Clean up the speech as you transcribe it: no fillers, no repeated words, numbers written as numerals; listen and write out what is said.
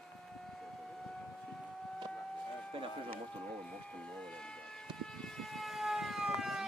Appena preso un mosto nuovo, un mosto nuovo.